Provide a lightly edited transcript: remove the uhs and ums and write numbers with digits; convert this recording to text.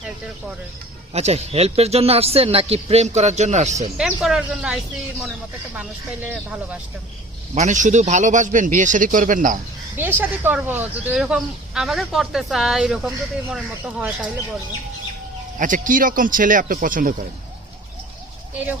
Help করে। আচ্ছা, হেল্পের জন্য আসছেন নাকি প্রেম করার জন্য আসছেন? প্রেম করার জন্য আইছি, মনের মতো একটা মানুষ পাইলে ভালোবাসতাম। মানে শুধু ভালোবাসবেন, বিয়ে শাদী করবেন না? বিয়ে শাদী করবো যদি ওইরকম আমাকে করতে চায়, এরকম যদি মনের মতো হয় তাহলে বলবো। আচ্ছা, কি রকম ছেলে আপনি পছন্দ করেন? এইরকম।